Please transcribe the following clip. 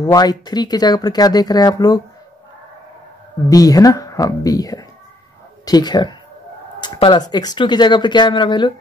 y3 की जगह पर क्या देख रहे हैं आप लोग, b है ना, हाँ b है, ठीक है, प्लस x2 की जगह पर क्या है मेरा वैल्यू?